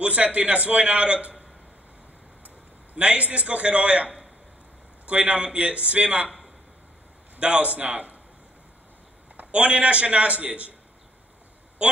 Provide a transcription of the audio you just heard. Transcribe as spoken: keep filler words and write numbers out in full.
Pucati na svoj narod, na istinskog heroja koji nam je svima dao snagu. On je naše nasljeđe.